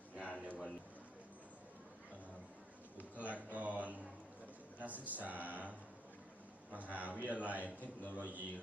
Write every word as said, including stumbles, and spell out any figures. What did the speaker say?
งานในวัน เอ่อ บุคลากร นักศึกษา มหาวิทยาลัยเทคโนโลยี